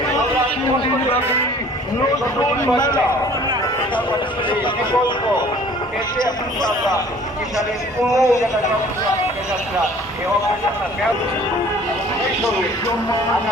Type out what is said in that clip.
3 দিনব্যাপী নজরুল মেলা। বিকল্প এসে ইনশাআল্লাহ কিষানের উন্নয়ন যেটা যাত্রা, এই অগ্রযাত্রা সেই সঙ্গে।